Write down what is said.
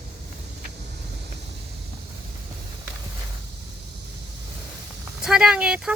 차량의